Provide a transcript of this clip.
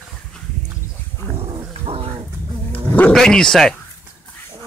Klidni se!